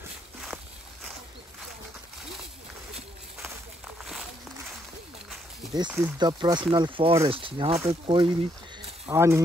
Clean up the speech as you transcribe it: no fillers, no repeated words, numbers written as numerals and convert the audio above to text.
This is the personal forest. यहाँ पे कोई भी आ नहीं।